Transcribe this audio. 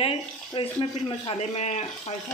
तो इसमें फिर मसाले मैं।